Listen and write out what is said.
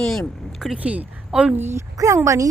그렇게 그 양반이.